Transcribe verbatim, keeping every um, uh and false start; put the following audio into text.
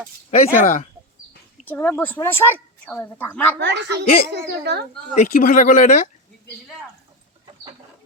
এই সারা। জীবনে বসবো না, সর সবাই বেটা আমার। এ এ কি ভাষা করলো এটা?